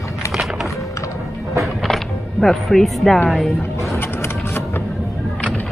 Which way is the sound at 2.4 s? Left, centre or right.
Centre.